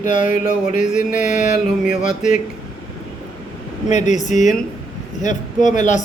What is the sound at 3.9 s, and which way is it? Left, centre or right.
A man's voice, left.